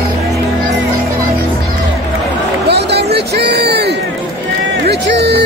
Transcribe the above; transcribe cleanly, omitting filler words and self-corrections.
Well done, Richie! Richie!